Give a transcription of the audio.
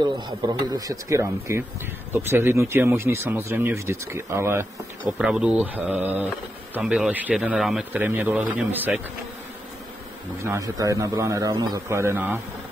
A prohlídl všechny rámky. To přehlídnutí je možné samozřejmě vždycky, ale opravdu tam byl ještě jeden rámek, který mě dole hodně misek. Možná, že ta jedna byla nedávno zakladená.